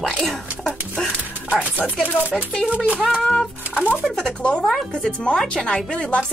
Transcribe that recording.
All right, so let's get it open, see who we have. I'm hoping for the clover because it's March and I really love